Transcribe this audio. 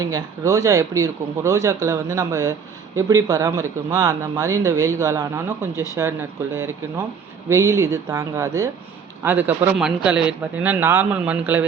ரோஜா எப்படி இருக்கும், ரோஜாக்களை வந்து நம்ம எப்படி பராமரிக்கணுமோ அந்த மாதிரி இந்த வெயில் காலம் ஆனாலும் கொஞ்சம் ஷேட் நட்குள்ளே இறக்கணும். வெயில் இது தாங்காது. அதுக்கப்புறம் மண் கலவை பார்த்திங்கன்னா நார்மல் மண் கலவை.